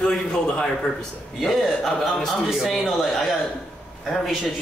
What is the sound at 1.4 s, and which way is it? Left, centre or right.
A man's voice, centre.